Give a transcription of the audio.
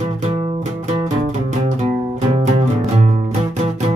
(no speech)